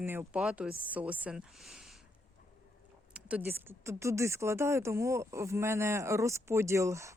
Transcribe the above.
Опад ось сосен. Туди складаю, тому в мене розподіл.